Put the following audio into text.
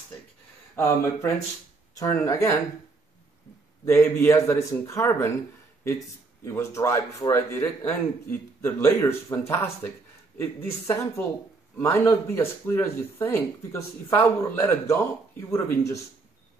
My prints turn again. The ABS that is in carbon, it was dry before I did it, and the layers are fantastic. This sample might not be as clear as you think, because if I would have let it go, it would have been just